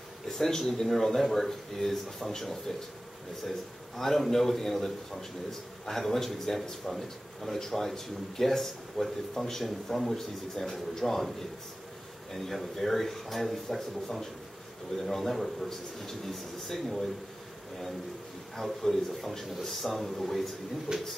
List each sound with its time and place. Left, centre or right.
0.3 s a man's voice: centre
12.4 s a man's voice: centre
18.6 s a man's voice: centre
20.9 s speech: right